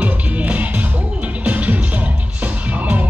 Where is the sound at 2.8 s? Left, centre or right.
Right.